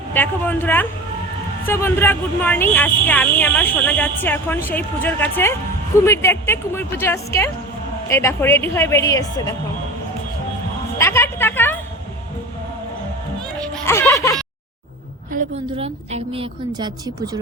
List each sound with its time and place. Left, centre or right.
0.1 s speech: centre
10.9 s music: centre
13.8 s music: centre
15.3 s a woman's voice: right